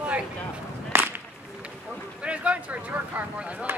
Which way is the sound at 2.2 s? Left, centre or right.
Right.